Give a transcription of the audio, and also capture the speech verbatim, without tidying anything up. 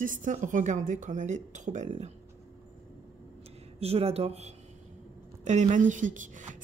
Regardez comme elle est trop belle. Je l'adore. Elle est magnifique.